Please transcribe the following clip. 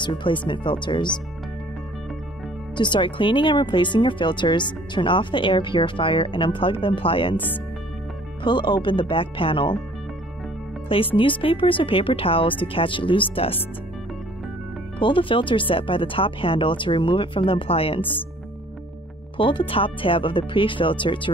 Replacement filters. To start cleaning and replacing your filters, turn off the air purifier and unplug the appliance. Pull open the back panel. Place newspapers or paper towels to catch loose dust. Pull the filter set by the top handle to remove it from the appliance. Pull the top tab of the pre-filter to